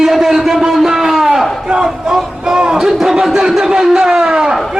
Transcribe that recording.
দেব না, যুদ্ধবাজদের দেব না।